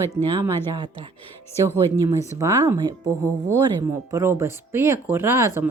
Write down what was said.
Дня, малята! Сьогодні ми з вами поговоримо про безпеку разом.